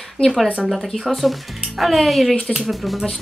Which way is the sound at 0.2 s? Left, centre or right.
Left.